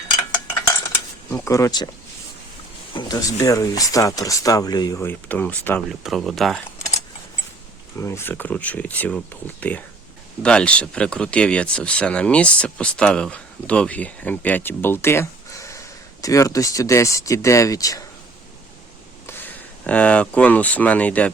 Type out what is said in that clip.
Ну, коротше, дозбирую статор, ставлю його і потім ставлю провода. Ну і закручую ці болти. Далі прикрутив я це все на місце, поставив довгі М5 болти твердостю 10,9. Конус в мене йде.